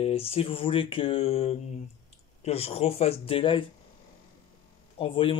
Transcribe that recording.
Et si vous voulez que je refasse des lives, envoyez-moi.